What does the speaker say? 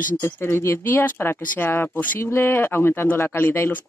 Entre 0 y 10 días para que sea posible, aumentando la calidad y los